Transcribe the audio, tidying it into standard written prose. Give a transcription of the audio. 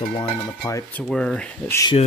The line on the pipe to where it should.